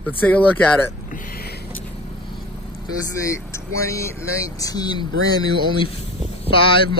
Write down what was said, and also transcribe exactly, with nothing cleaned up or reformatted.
Let's take a look at it. So this is a twenty nineteen brand new, only five